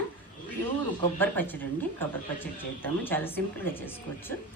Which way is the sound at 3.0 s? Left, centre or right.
Centre.